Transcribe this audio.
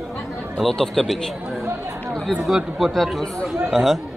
A lot of cabbage. You go to potatoes.